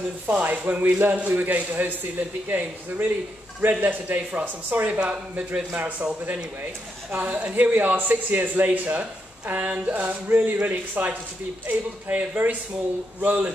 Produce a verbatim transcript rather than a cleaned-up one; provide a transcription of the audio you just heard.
Five, when we learned we were going to host the Olympic Games. It was a really red letter day for us. I'm sorry about Madrid, Marisol, but anyway. Uh, and here we are six years later, and um, really, really excited to be able to play a very small role in